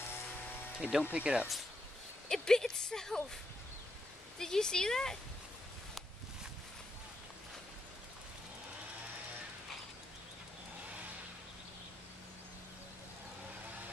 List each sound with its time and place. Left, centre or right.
0.7 s speech: centre
1.1 s speech: right
2.2 s speech: centre
4.4 s speech: centre